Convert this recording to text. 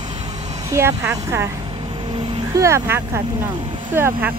เครือผักค่ะ เครือผักค่ะพี่น้อง เครือผัก